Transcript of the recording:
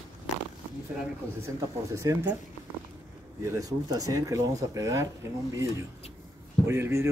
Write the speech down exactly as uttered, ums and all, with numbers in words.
Un cerámico de sesenta por sesenta y resulta ser que lo vamos a pegar en un vidrio. Hoy el vidrio.